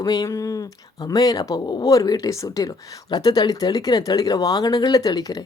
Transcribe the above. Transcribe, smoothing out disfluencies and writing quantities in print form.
ஆமென். அப்போ ஒவ்வொரு வீட்டை சுற்றிலும் ரத்தத்தை தெளிக்கிறேன், தெளிக்கிறேன், வாகனங்களில் தெளிக்கிறேன்.